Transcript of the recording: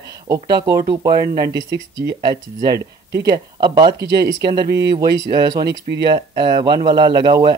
Octa core 2.96 GHz, ठीक है। अब बात की जाए इसके अंदर भी वही सोनी एक्सपीरिया 1 वाला लगा हुआ है।